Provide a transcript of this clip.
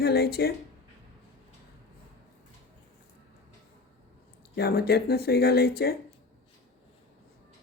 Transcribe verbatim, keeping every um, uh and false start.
घालायची, या मोत्यातनं सुई घालायची.